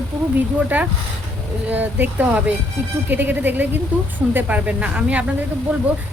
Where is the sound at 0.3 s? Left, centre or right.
Right.